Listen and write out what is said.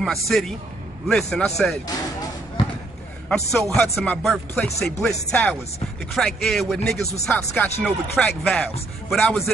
My city. Listen, I said, I'm so Hudson, my birthplace, say Bliss Towers. The crack air where niggas was hopscotching over crack valves. But I was